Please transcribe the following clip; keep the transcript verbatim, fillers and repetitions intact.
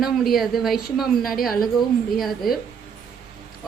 முடியாது, வைஷுமா முன்னாடி அழுகவும் முடியாது.